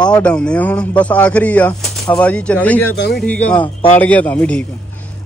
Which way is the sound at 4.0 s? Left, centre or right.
Centre.